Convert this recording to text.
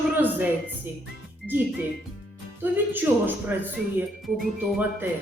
В розетці. Діти, то від чого ж працює побутова техніка?